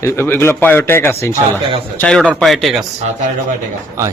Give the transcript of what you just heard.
এগুলো পায়ে ট্যাগ আছে ইনশাল্লাহ। হ্যাঁ, tag আছে। চারোটার পায়ে ট্যাগ আছে। হ্যাঁ, চারিটা পায়ে ট্যাগ আছে।